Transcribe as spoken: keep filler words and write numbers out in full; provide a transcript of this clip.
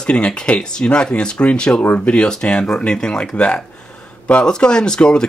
Getting a case. You're not getting a screen shield or a video stand or anything like that. But let's go ahead and just go over the